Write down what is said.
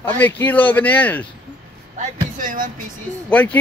How many kilo of bananas? 5 pieces and 1 pieces. 1 kilo.